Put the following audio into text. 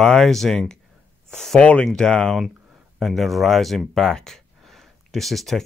Rising, falling down, and then rising back. This is